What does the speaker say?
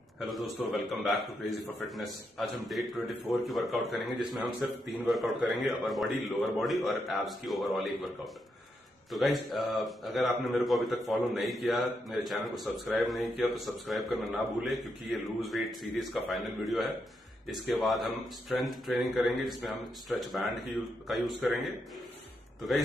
Hello दोस्तों, welcome back to Crazy for Fitness. आज हम डे 24 की वर्कआउट करेंगे, जिसमें हम सिर्फ 3 वर्कआउट करेंगे, upper body, lower body और एब्स की ओवरऑल एक वर्कआउट। तो गाइस, अगर आपने मेरे को अभी तक फॉलो नहीं किया, मेरे चैनल को सब्सक्राइब नहीं किया तो सब्सक्राइब करना ना भूले, क्योंकि ये lose weight series का फाइनल वीडियो है। इसके बाद हम स्ट्रेंथ ट्रेनिंग करेंगे, जिसमें हम स्ट्रेच बैंड का यूज करेंगे। तो गाइस,